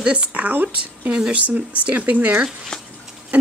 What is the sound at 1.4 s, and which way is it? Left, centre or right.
Speech, right.